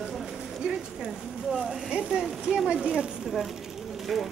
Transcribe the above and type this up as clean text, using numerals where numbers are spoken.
Ирочка, да. Это тема детства.